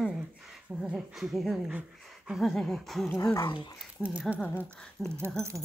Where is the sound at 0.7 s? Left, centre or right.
Centre.